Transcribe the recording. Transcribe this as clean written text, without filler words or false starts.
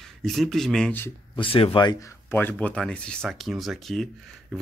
E simplesmente você pode botar nesses saquinhos aqui.